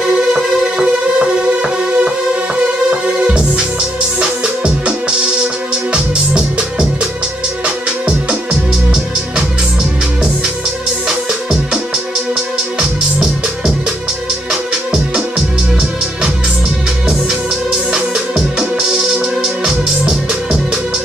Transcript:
(no speech)